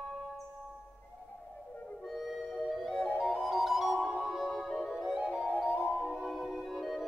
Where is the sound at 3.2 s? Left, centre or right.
Right.